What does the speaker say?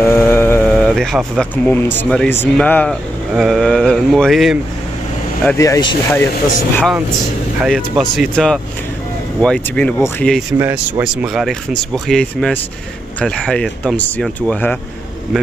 Ad iḥafeḍ aqemmum-nnes mara izemmar. Lmuhim, ad iɛic lḥayat taṣebḥant, ḥayat basiṭa, wa yetbin bu x yaytma-s, wa yessemɣar ixef-nnes bu x yaytma-s, qa lḥayat tameẓyant waha.